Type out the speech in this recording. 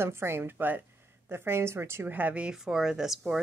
Them framed, but the frames were too heavy for this board.